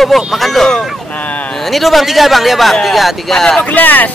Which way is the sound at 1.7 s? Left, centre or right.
Centre.